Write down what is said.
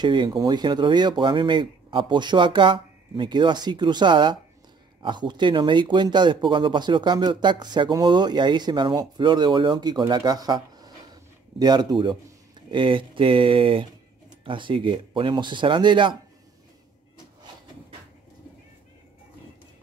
Bien, como dije en otros videos, porque a mí me apoyó acá, me quedó así cruzada, ajusté, no me di cuenta, después cuando pasé los cambios, tac, se acomodó y ahí se me armó Flor de Bolonqui con la caja de Arturo. Así que ponemos esa arandela.